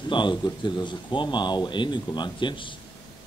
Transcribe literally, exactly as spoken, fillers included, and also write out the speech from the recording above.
Að okkur til þess að koma á einingu mannkyns.